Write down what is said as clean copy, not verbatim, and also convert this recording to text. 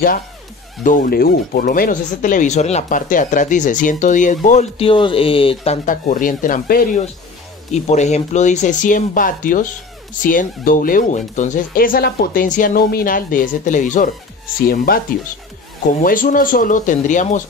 W. Por lo menos este televisor en la parte de atrás dice 110 voltios, tanta corriente en amperios, y por ejemplo dice 100 vatios, 100 W. Entonces esa es la potencia nominal de ese televisor, 100 vatios. Como es uno solo, tendríamos